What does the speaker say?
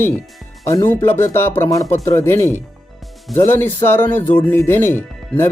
अनुपलब्धता प्रमाणपत्र देणे, जलनिस्सारण जोडणी देणे.